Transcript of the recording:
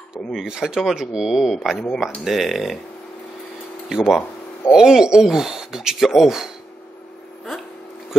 너무 여기 살쪄가지고 많이 먹으면 안 돼. 이거 봐. 어우, 어우, 묵직해. 어우. 응?